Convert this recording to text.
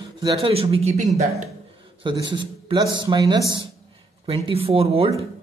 So that's why you should be keeping that. So this is plus minus 24 volt.